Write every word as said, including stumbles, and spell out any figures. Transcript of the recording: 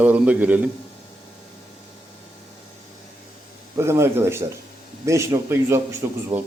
Var, onu da görelim. Bakın arkadaşlar, beş nokta yüz altmış dokuz volt.